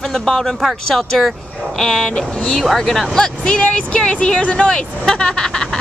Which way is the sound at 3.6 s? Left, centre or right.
Left.